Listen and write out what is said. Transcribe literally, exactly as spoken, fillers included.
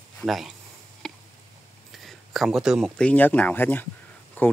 Đây, không có tươm một tí nhớt nào hết nhé. Khu.